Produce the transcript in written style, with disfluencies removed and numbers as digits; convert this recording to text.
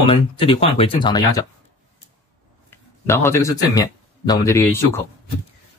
我们这里换回正常的压角，然后这个是正面，那我们这里袖口。